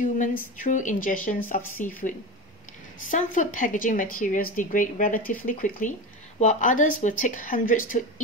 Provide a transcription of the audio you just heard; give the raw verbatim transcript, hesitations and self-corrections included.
Humans through ingestions of seafood. Some food packaging materials degrade relatively quickly, while others will take hundreds to.